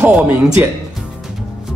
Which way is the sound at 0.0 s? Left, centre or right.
Centre.